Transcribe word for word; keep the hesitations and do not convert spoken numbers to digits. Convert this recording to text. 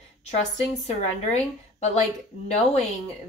Trusting, surrendering, but like knowing